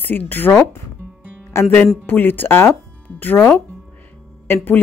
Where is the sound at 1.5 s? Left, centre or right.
Left.